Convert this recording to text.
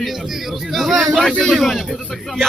Давай, Ваше бажання буде так само.